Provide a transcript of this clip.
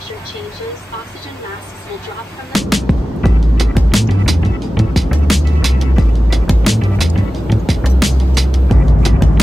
Changes, oxygen masks will drop from the